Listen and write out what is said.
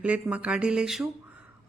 પ્લેટમાં કાઢી લઈશું.